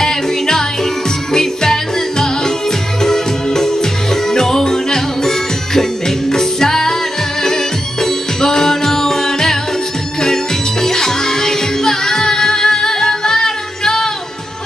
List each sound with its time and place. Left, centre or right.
0.0 s music: centre